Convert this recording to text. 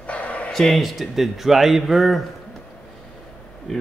Changed the driver.